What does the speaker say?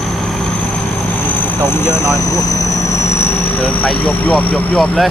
มีขี้ตมเยอะหน่อย โอ้ เดินไปยวบยวบยวบยวบเลย